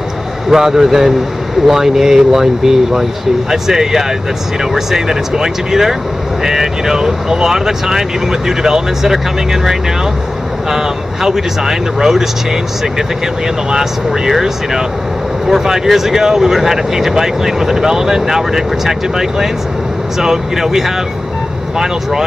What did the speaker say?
Rather than line A, line B, line C. I'd say, yeah, that's, you know, we're saying that it's going to be there. And, you know, a lot of the time, even with new developments that are coming in right now, how we design the road has changed significantly in the last 4 years. You know, 4 or 5 years ago, we would have had a painted bike lane with a development. Now we're doing protected bike lanes. So, you know, we have final drawings.